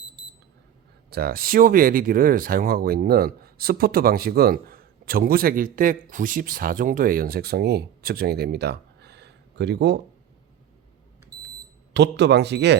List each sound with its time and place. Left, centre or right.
1.1 s speech: right
11.9 s speech: right